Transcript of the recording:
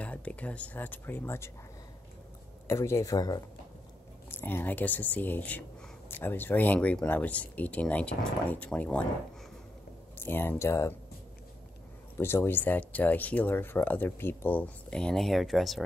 Because that's pretty much every day for her. And I guess it's the age. I was very angry when I was 18, 19, 20, 21. And was always that healer for other people and a hairdresser.